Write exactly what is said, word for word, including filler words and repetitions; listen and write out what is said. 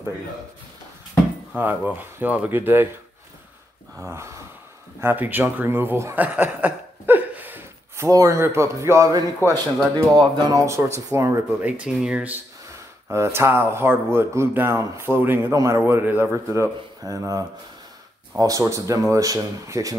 Baby. All right, well, y'all have a good day. Uh, happy junk removal. Flooring rip up. If y'all have any questions, I do all, I've done all sorts of flooring rip up. eighteen years. Uh, tile, hardwood, glued down, floating. It don't matter what it is. I've ripped it up. And uh, all sorts of demolition, kitchen.